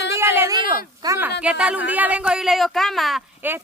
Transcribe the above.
Un día le digo, cama, ¿qué tal un día vengo y le digo, cama?